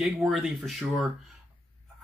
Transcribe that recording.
Gig worthy for sure.